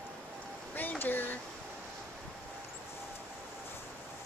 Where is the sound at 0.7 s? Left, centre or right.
Left.